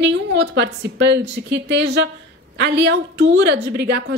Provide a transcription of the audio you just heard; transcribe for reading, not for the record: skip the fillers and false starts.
Nenhum outro participante que esteja ali à altura de brigar com a